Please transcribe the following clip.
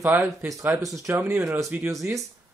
Fall, PS3 Business Germany, wenn du das Video siehst.